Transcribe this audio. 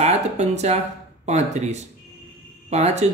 7 પંચા 35, 5.